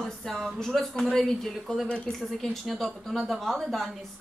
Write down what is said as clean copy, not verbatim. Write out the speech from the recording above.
В Ужгородському райвідділі, коли ви після закінчення допиту надавали дані?